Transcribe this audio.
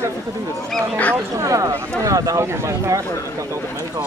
Ja, daar hou ik me maar een Ik kan het altijd meevallen.